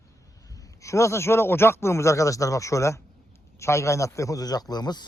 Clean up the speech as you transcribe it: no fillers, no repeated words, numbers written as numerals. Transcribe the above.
Şurası şöyle ocaklığımız arkadaşlar, bak şöyle. Çay kaynattığımız ocaklığımız.